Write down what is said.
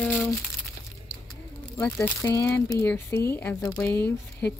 Let the sand be your feet as the waves hit.